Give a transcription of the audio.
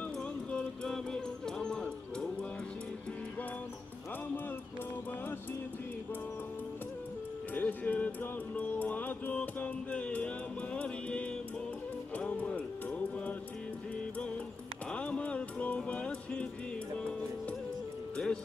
অন্তর্যামী। আমার প্রবাসী জীবন, আমার প্রবাসী জীবন, দেশের জন্য আজও কান্দে আমার মন। আমার প্রবাসী জীবন, আমার প্রবাসী জীবন। দেশ।